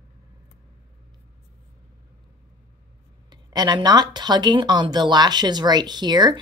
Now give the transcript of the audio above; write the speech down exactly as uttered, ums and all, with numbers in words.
And I'm not tugging on the lashes right here.